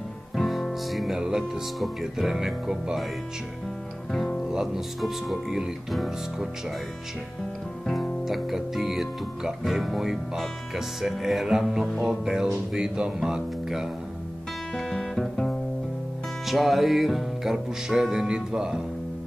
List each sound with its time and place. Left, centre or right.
0.4 s speech: centre
4.1 s music: centre
7.8 s speech: centre
11.0 s music: centre
12.7 s speech: centre
14.8 s guitar: centre
16.4 s music: centre